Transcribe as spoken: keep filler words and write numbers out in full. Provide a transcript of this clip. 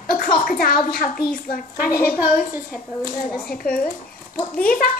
A crocodile, we have these like And hippos, there's hippos as Uh, there's hippos. But these